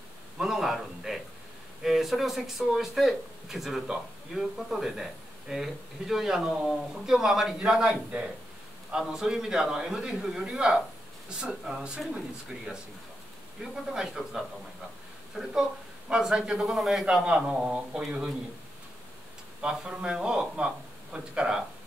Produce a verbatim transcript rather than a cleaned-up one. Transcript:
ものがあるんで、えー、それを積層して削るということでね、えー、非常にあの補強もあまりいらないんで、あのそういう意味であのエムディーエフよりはス、あのスリムに作りやすいということが一つだと思います。それと、まず最近どこのメーカーもあのこういうふうにバッフル面を、まあ、こっちから。